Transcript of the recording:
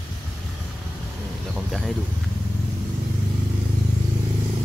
เดี๋ยวผมจะให้ดู